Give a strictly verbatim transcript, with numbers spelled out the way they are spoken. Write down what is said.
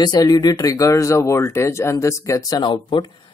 This L E D triggers a voltage and this gets an output.